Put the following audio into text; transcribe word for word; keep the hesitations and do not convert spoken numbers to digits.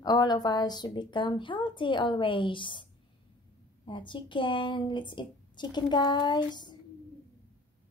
All of us should become healthy always. Uh, chicken, let's eat chicken, guys.